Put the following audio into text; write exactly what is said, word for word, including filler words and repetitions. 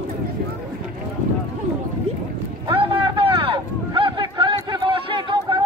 Ой, мардум, каси калити мошин гум.